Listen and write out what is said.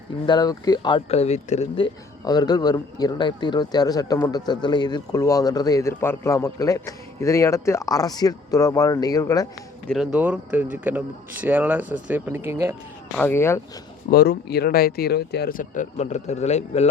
இந்த அளவுக்கு ஆட்களை வைத்திருந்து அவர்கள் வரும் 2026 சட்டமன்ற தேர்தலை எதிர்கொள்வாங்கன்றதை எதிர்பார்க்கலாம் மக்களே. இதனை அடுத்து அரசியல் தொடர்பான நிகழ்வுகளை தினந்தோறும் தெரிஞ்சுக்க நம்ம சேனலை சப்ஸ்கிரைப் பண்ணிக்கோங்க. ஆகையால் வரும் 2026 சட்டமன்ற தேர்தலை வெல்ல.